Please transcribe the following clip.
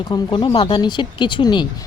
এরকম কোনো বাধা নিষেধ কিছু নেই।